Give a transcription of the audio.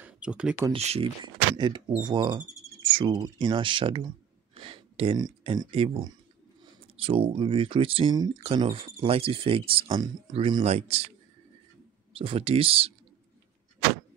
So click on the shape and head over to inner shadow, then enable. So we'll be creating kind of light effects and rim light. So for this,